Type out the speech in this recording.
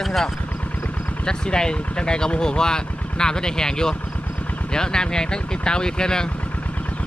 พี่น้อง จักสิใดจังใดกับโมโหเพราะว่าน้ำมันได้แห้งอยู่ เดี๋ยวน้ำแห้งต้องติดตามอีกเทื่อนึง